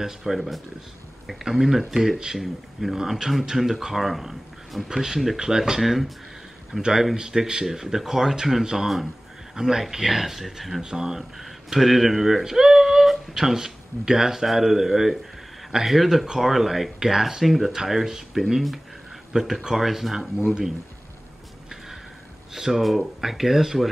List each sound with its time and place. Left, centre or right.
0.2 s speech: centre
22.5 s speech: centre